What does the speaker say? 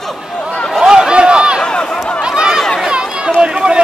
Recovery.